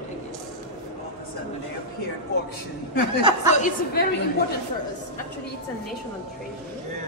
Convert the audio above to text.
All of a sudden they appear at auction. So it's very important for us. Actually, it's a national treasure.